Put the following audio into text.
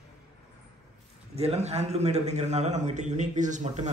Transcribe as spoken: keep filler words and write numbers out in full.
இது எல்லாம் handloom mat அப்படிங்கிறனால நம்மகிட்ட யூனிக் பீசஸ் மட்டுமே.